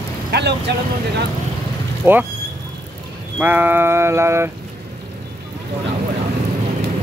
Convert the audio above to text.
Khách luôn, sau lưng luôn kìa con. Ủa? Mà là.